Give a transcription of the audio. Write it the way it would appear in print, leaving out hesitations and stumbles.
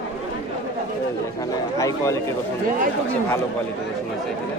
এখানে হাই কোয়ালিটির রসুন, সবচেয়ে ভালো কোয়ালিটির রসুন আছে এখানে।